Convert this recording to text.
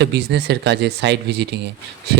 বিজনেসের কাজে সাইট ভিজিটিংয়ে।